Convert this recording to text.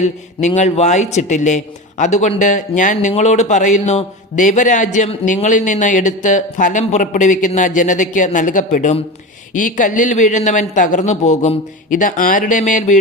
നിങ്ങൾ വായിച്ചിട്ടില്ലേ? അതുകൊണ്ട് ഞാൻ നിങ്ങളോട് പറയുന്നു, ദൈവരാജ്യം നിങ്ങളിൽ നിന്ന് എടുത്ത് ഫലം പുറപ്പെടുവിക്കുന്ന ജനതയ്ക്ക് നൽകപ്പെടും. ഈ കല്ലിൽ വീഴുന്നവൻ തകർന്നു പോകും. ഇത് ആരുടെ മേൽ